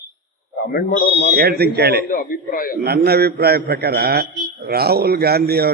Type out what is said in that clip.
Comment ಮಾಡೋರು ಮಾಡ್ತಾರೆ. ಹೇಳ್ತೀನಿ ಕೇಳಿ. ಒಂದು ಅಭಿಪ್ರಾಯ. ನನ್ನ ಅಭಿಪ್ರಾಯ ಪ್ರಕಾರ ರಾಹುಲ್ ಗಾಂಧಿ.